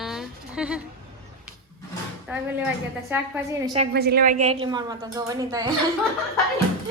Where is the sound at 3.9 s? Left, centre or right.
Right.